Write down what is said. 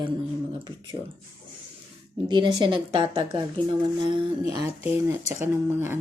Yung mga picture. Hindi na siya nagtatagal. Ginawa na ni ate at saka ng mga